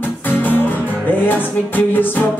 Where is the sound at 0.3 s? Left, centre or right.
Left.